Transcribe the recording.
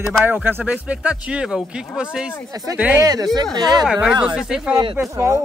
Mas eu quero saber a expectativa, o que que vocês É segredo, é segredo. Não, mas vocês têm que falar pro pessoal.